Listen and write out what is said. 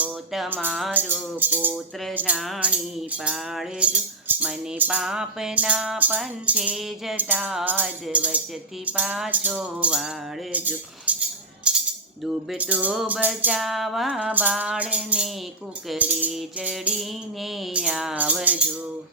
તમારો પુત્ર જાણી પાળજો. મને પાપના પંથે જતા વચથી પાછો વાળજો. ડૂબતો બચાવા બાળને કુકડે ચડીને આવજો.